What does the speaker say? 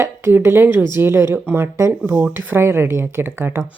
കിടിലൻ രുചിയിലൊരു മട്ടൻ ബോട്ടി ഫ്രൈ റെഡിയാക്കി എടുക്കാം കേട്ടോ.